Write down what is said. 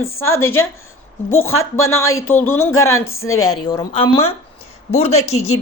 Sadece bu hat bana ait olduğunun garantisini veriyorum. Ama buradaki gibi.